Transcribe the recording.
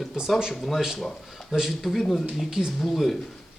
Підписав, щоб вона йшла. Значить, відповідно, якісь були.